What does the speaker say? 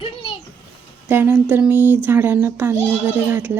त्यानंतर मी झाडांना पाणी वगैरे घातलं.